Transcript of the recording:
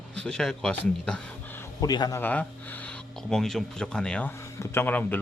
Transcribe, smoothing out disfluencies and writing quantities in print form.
쓰셔야 할 것 같습니다. 홀이 하나가 구멍이 좀 부족하네요. 급정거를 한번.